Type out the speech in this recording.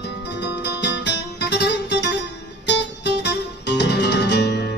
(no speech)